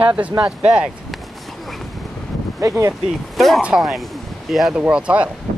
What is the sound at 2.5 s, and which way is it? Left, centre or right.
Speech, right.